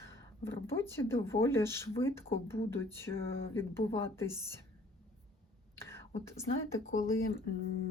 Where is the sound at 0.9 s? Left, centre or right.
Centre.